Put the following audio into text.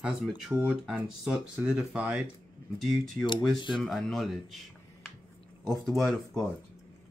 Has matured and solidified due to your wisdom and knowledge of the Word of God.